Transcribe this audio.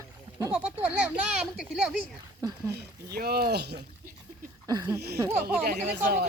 เขาบอกป้าตวนแล้วหน้ามึงจะสิแล้ววิ โย่ พวกพ่อมันก็เลยก็